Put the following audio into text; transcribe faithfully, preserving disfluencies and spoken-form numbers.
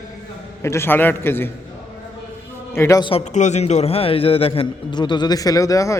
এটা সাড়ে আট কেজি। এটাও সফট ক্লোজিং ডোর। হ্যাঁ, এই যে দেখেন, দ্রুত যদি ফেলেও দেওয়া হয়।